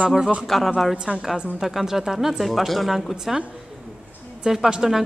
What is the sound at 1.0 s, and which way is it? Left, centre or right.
Speech, right.